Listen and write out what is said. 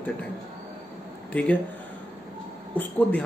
Time, ठीक है, उसको ध्यान।